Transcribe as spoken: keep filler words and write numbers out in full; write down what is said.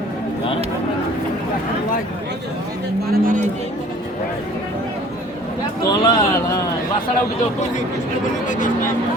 হ্যাঁ? তলা বাচ্চাটা উঠে।